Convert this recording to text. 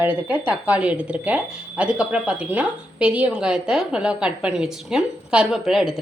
எடுத்திருக்கேன், தக்காளி எடுத்திருக்கேன். அதுக்கப்புறம் பார்த்திங்கன்னா பெரிய வெங்காயத்தை நல்லா கட் பண்ணி வச்சுருக்கேன். கருவேப்பிலை எடுத்திருக்கேன்.